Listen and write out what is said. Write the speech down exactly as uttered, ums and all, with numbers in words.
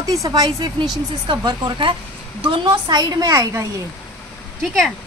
ही सफाई से फिनिशिंग से इसका वर्क हो रखा है, दोनों साइड में आएगा ये, ठीक है।